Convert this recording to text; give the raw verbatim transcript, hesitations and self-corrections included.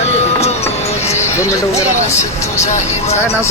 दोन मिनटं उभे राहा. काय नाव?